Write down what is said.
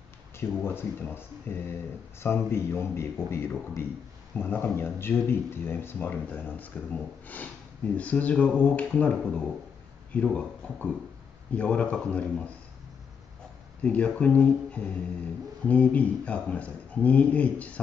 記号がついてます。3B、4B、5B、6B、まあ、中には 10B っていう鉛筆もあるみたいなんですけども、数字が大きくなるほど色が濃く柔らかくなります。で、逆に、2B、あ、ごめんなさい、2H、